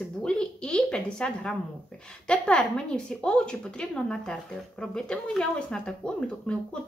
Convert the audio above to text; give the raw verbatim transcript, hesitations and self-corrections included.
Цибулі і п'ятдесят грам моркви. Тепер мені всі овочі потрібно натерти. Робитиму я ось на таку мілку.